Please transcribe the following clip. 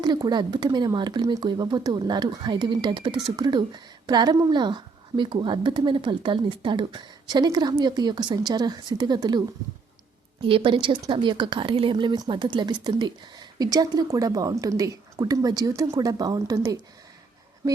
కూడా అద్భుతమైన మార్పులు మీకు ఇవ్వబోతూ ఉన్నారు. ఐదు అధిపతి శుక్రుడు ప్రారంభంలో మీకు అద్భుతమైన ఫలితాలను ఇస్తాడు. శనిగ్రహం యొక్క సంచార స్థితిగతులు ఏ పని చేసినా మీ యొక్క కార్యాలయంలో మీకు మద్దతు లభిస్తుంది. విద్యార్థులు కూడా బాగుంటుంది. కుటుంబ జీవితం కూడా బాగుంటుంది.